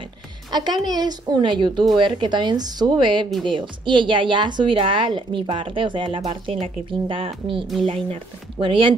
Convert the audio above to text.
Akane es una youtuber que también sube videos y ella ya subirá mi parte, o sea, la parte en la que pinta mi line art. Bueno, ya.